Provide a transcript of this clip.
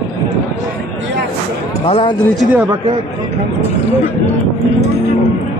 Balanti nechi deyapti aka?